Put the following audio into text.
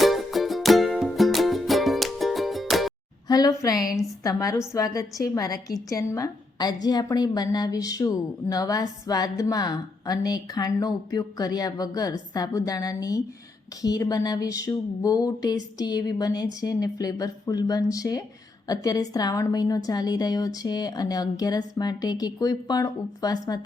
Hello friends, તમારું સ્વાગત છે મારા કિચનમાં. આજે આપણે બનાવીશું નવા સ્વાદમાં અને ખાંડનો ઉપયોગ કર્યા વગર સાબુદાણાની ખીર બનાવીશું. બહુ ટેસ્ટી એવી બને છે અને ફ્લેવરફુલ બનશે. અત્યારે શ્રાવણ મહિનો ચાલી રહ્યો છે અને અગિયારસ માટે કે કોઈ પણ ઉપવાસમાં.